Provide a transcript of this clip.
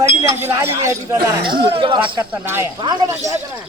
வண்டியில அஞ்சு லாரியில ஏத்திட்டு வந்தாங்க பக்கத்த நாய. வாங்க, நான் கேக்குறேன்.